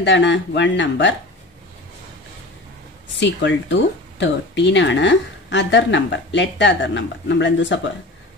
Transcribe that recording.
എന്താണ്? One number equal to 13 ആണ്. Other number, let the other number, നമ്മൾ എന്ത്?